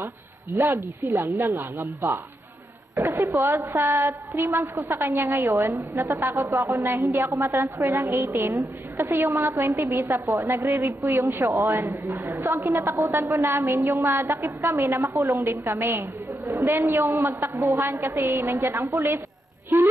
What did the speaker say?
Lagi silang nangangamba. Kasi po, sa 3 months ko sa kanya ngayon, natatakot po ako na hindi ako matransfer ng 18 kasi yung mga 20 visa po, nagre-read po yung show on. So, ang kinatakutan po namin, yung madakip kami na makulong din kami. Then, yung magtakbuhan kasi nandyan ang pulis.